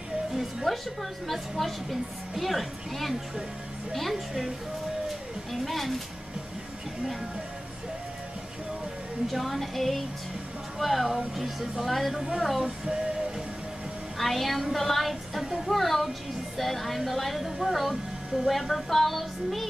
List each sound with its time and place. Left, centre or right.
0.3 s music: centre
1.2 s speech: centre
5.5 s speech: centre
9.3 s speech: centre
12.6 s female singing: centre
14.1 s speech: centre